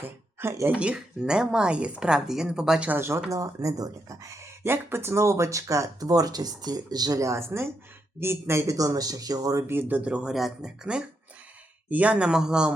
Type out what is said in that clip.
А їх немає. Справді, я не побачила жодного недоліка. Як поціновувачка творчості Желязни, від найвідоміших його робіт до другорядних книг, я не могла.